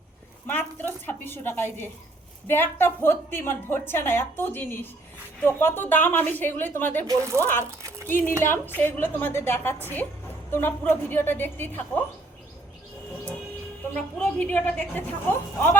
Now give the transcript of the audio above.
মাত্র 2600 টাকায় যে ব্যাগটা ভর্তি, মানে ধরছে না এত জিনিস। তো কত দাম আমি সেগুলোই তোমাদের বলবো, আর কি নিলাম সেগুলো তোমাদের দেখাচ্ছি। তোমরা পুরো ভিডিওটা দেখতেই থাকো, তোমরা পুরো ভিডিওটা দেখতে থাকো।